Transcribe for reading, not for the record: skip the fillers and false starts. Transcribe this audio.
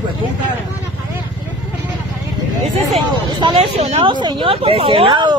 Ese señor está lesionado, señor, por favor.